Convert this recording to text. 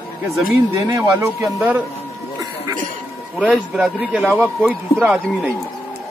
कि जमीन देने वालों के अंदर कुरैश बिरादरी के अलावा कोई दूसरा आदमी नहीं है।